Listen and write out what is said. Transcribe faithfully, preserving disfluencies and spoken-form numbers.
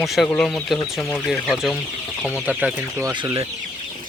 সমস্যাগুলোর মধ্যে হচ্ছে মুরগির হজম ক্ষমতাটা কিন্তু আসলে।